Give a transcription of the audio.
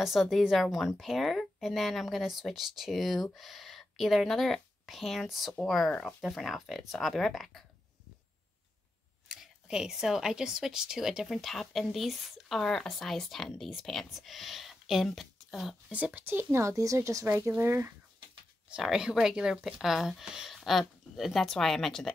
So these are one pair, and then I'm gonna switch to either another pants or a different outfit. So I'll be right back. Okay, so I just switched to a different top, and these are a size 10, these pants. In is it petite? No, these are just regular, sorry, regular, that's why I mentioned the